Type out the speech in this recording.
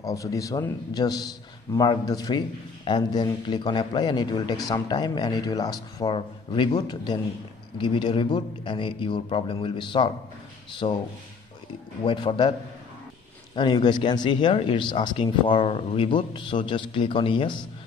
Also this one, just mark the three and then click on apply, and it will take some time and it will ask for reboot. Then give it a reboot and your problem will be solved. So wait for that. And you guys can see here it's asking for reboot, so just click on yes.